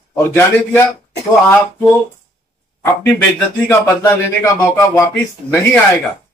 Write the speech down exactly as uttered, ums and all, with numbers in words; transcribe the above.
और जाने दिया तो आपको अपनी बेइज्जती का बदला लेने का मौका वापिस नहीं आएगा।